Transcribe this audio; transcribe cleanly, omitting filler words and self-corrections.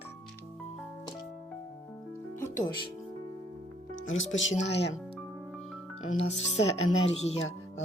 Отож, розпочинає у нас все енергія.